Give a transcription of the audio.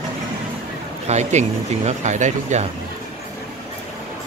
ขายเก่งจริงๆแล้วขายได้ทุกอย่าง